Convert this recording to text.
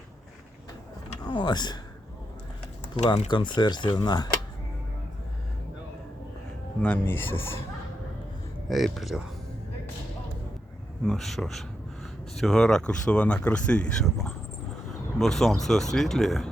Ось план концертів на місяць. April. Ну що ж, з цього ракурсу вона красивіша, бо сонце освітлює.